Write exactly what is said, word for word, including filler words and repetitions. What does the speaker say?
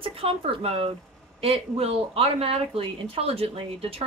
To comfort mode, it will automatically, intelligently determine